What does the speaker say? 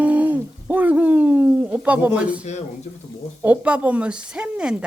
어이구, 오빠 보면 먹어, 이렇게 언제부터 먹었어? 오빠 보면 샘 낸다.